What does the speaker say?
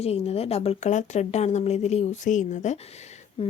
ചെയ്യുന്നത്. Double colour ത്രെഡാണ് നമ്മളിതിൽ use ചെയ്യുന്നത്.